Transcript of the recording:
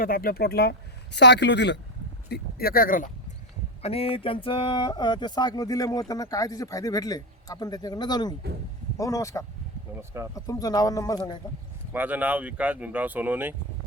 आपल्या प्लॉटला 6 किलो दिलं एका एकराला आणि त्यांचं ते 6 किलो दिल्यामुळे त्यांना काय त्याचे फायदे भेटले, आपण त्याच्याकडनं जाणून घेऊ. भाऊ, नमस्कार. नमस्कार. तुमचं नाव आणि नंबर सांगायचा. माझं नाव विकास भीमराव सोनवणे.